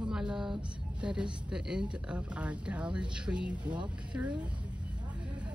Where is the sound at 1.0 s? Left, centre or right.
Centre.